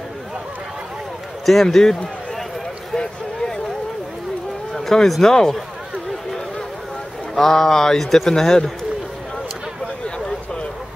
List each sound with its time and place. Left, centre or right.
1.4 s speech: centre
2.9 s a sound: centre
4.7 s speech: centre
7.3 s speech: centre